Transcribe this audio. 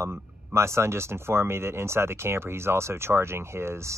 My son just informed me that inside the camper, he's also charging his